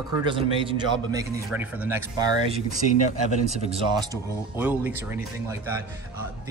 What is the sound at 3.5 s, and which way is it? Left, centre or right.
Speech, centre.